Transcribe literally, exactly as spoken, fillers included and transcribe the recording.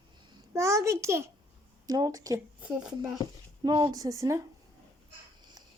Ne oldu ki? Ne oldu ki? Sesime. Ne oldu sesine?